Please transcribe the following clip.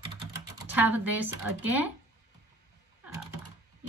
Tap this again.